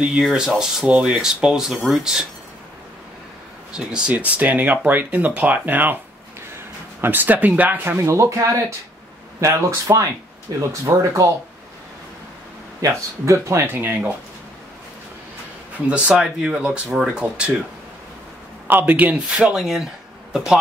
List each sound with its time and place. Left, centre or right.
0.2 s speech: centre
3.7 s speech: centre
7.0 s speech: right
8.0 s speech: right
12.8 s speech: right
15.9 s speech: centre
18.7 s speech: right
19.2 s speech: centre